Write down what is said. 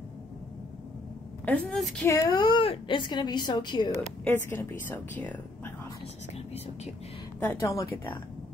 Isn't this cute? It's going to be so cute. It's going to be so cute. My office is going to be so cute. That, don't look at that.